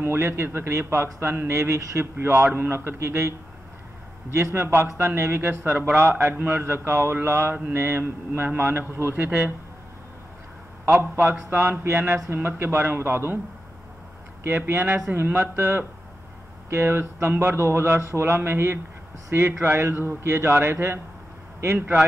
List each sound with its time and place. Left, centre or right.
0.0 s speech: right
2.1 s a man's voice: right
10.9 s a man's voice: right
14.4 s a man's voice: right